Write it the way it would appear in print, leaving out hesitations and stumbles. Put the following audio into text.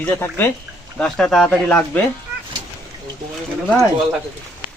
ভিজে থাকবে, গাছটা তাড়াতাড়ি লাগবে।